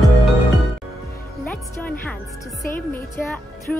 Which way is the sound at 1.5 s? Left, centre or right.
Centre.